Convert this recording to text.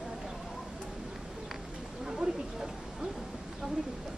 降りてきた。あ、降りてきた。